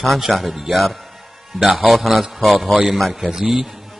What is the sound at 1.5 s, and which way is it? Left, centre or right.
Speech, centre.